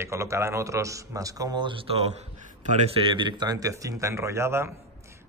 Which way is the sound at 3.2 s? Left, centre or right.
Right.